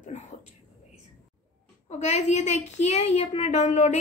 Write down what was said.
हो जाएगा गाइस। और गाइस ये देखिए, ये अपना डाउनलोडिंग।